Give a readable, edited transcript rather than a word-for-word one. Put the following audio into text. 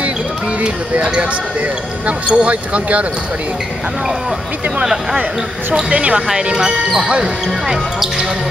リーグと B リーグでやるやつって、なんか勝敗って関係あるんですか、リーグ。見てもらえば、はい、頂点には入ります。あ、入る。はい。なるほど。